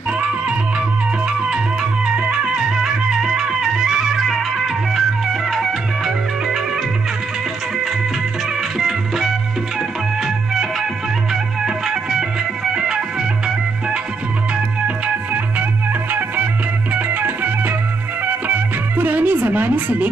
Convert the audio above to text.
पुराने जमाने से।